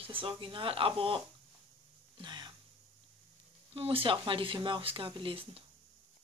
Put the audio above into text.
Das Original, aber naja. Man muss ja auch mal die Filmausgabe lesen.